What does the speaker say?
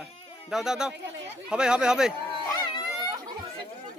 দাও দাও দাও, হবে হবে হবে।